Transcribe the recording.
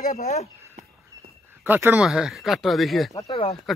काटड़ में है, काटा देखिए।